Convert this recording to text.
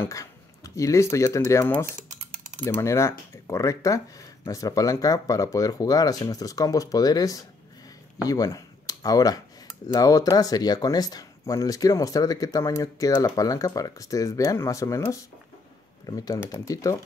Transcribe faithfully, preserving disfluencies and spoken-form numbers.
Y listo, ya tendríamos de manera correcta nuestra palanca para poder jugar, hacer nuestros combos, poderes. Y bueno, ahora la otra sería con esta. Bueno, les quiero mostrar de qué tamaño queda la palanca para que ustedes vean más o menos. Permítanme tantito.